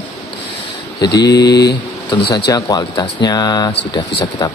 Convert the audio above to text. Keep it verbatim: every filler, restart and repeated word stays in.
Jadi tentu saja kualitasnya sudah bisa kita